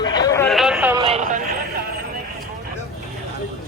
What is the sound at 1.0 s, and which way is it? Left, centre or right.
Vehicle, centre.